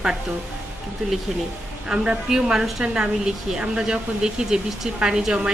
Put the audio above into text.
পারতো, কিন্তু লিখেনি। আমরা প্রিয় মানুষটার নামই লিখি। আমরা যখন দেখি যে বৃষ্টির পানি জমায়।